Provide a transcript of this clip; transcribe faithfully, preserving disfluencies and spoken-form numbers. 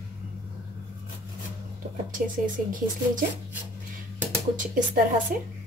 तो अच्छे से इसे घिस लीजिए कुछ इस तरह से।